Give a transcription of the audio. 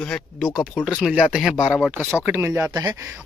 जो है 2 cup holders मिल जाते हैं, 12 वाट का सॉकेट मिल जाता है।